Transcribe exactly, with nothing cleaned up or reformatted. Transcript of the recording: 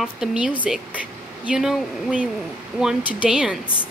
Off the music. You know we want to dance.